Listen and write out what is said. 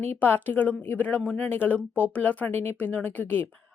പാർട്ടികളും ഇവരുടെ മുന്നണികളും പോപ്പുലർ ഫ്രണ്ടിനെ പിന്തുണയ്ക്കുകയും.